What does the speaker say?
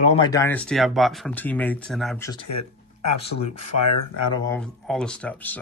All my Dynasty I've bought from teammates, and I've just hit absolute fire out of all the stuff.